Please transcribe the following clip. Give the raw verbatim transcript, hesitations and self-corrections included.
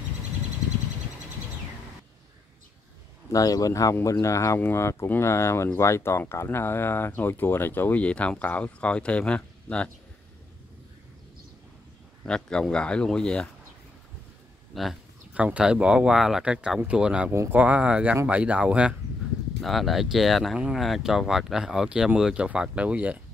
Đây bên hông bên hông cũng mình quay toàn cảnh ở ngôi chùa này cho quý vị tham khảo coi thêm ha. Đây, rất rộng rãi luôn quý vị. Đây, không thể bỏ qua là cái cổng chùa nào cũng có gắn bảy đầu ha. Đó, để che nắng cho Phật đó, ở che mưa cho Phật đó quý vị.